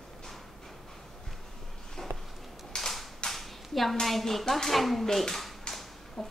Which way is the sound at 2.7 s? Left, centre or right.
Centre.